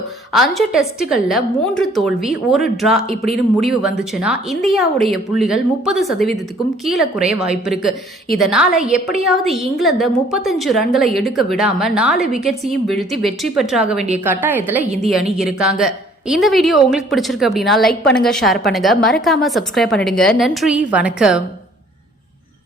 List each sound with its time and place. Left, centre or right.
0.3 s a woman's voice: centre